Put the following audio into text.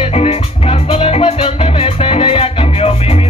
Tan solo en cuestión de meses ella cambió mi vida.